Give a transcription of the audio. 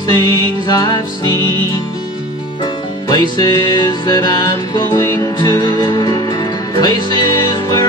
Things I've seen, places that I'm going to, places where